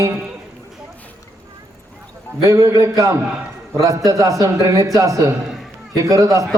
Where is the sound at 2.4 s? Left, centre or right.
Right.